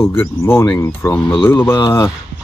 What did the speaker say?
Good morning from Mooloolaba.